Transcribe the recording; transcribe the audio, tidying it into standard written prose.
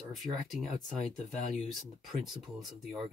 Or if you're acting outside the values and the principles of the organization.